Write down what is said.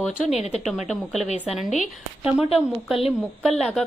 నేనైతే టొమాటో ముక్కలు వేసానండి. టొమాటో ముక్కల్ని ముక్కల్లాగా